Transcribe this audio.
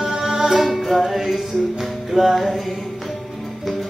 ไกลสุดไกล